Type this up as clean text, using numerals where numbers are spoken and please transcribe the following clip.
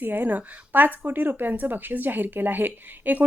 5 कोटी रुपयांचं बक्षीस जाहीर केलं आहे.